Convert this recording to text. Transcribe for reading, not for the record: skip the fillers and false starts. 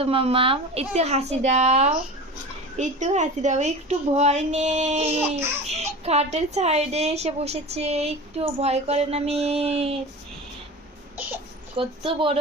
মামা একটু হাসি দাও, একটু হাসি দাও, একটু ভয় নেই। খাটের সাইডে এসে বসেছে, একটু ভয় করে না মেয়ের। কত বড়।